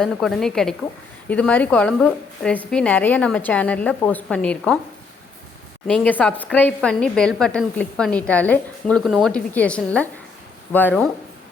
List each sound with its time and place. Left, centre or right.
0.0 s a woman's voice: centre
5.9 s a woman's voice: centre